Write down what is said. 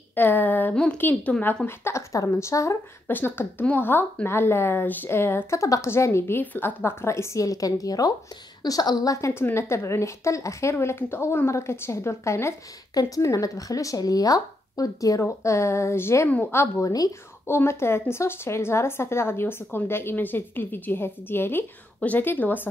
ممكن تدوم معكم حتى أكثر من شهر باش نقدموها مع كطبق جانبي في الاطباق الرئيسية اللي كنديرو. ان شاء الله كنتمنى تتابعوني حتى الأخير، ولا كنتوا أول مرة كتشاهدوا القناة كنتمنى ما تبخلوش عليا وديروا j'aime و abonner، وما تنسوش تفعيل الجرس، هكذا غادي يوصلكم دائما جديد الفيديوهات ديالي وجديد الوصفات.